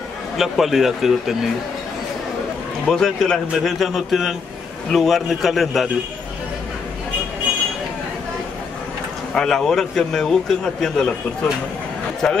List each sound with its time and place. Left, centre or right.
0.4 s a man's voice: centre
2.9 s a man's voice: centre
9.3 s a man's voice: centre
12.2 s a man's voice: centre